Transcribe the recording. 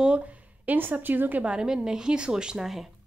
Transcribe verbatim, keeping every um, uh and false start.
इन सब चीज़ों के बारे में नहीं सोचना है।